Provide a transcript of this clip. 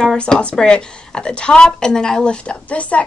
So I'll spray it at the top, and then I lift up this section.